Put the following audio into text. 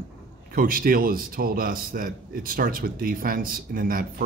Coach Steele has told us that it starts with defense, and in that